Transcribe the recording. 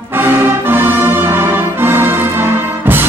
(no speech)